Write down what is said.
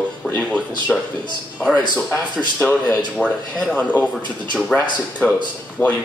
were able to construct this. Alright, so after Stonehenge, we're gonna head on over to the Jurassic Coast. While you